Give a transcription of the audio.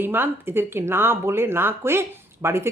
বেইমান, এদেরকে না বলে না কয়ে বাড়ি থেকে।